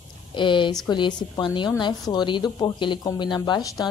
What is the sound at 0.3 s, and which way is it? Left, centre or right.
A woman's voice, centre.